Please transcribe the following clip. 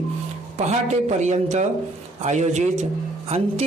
पहाटेपर्यंत आयोजित अंतिम.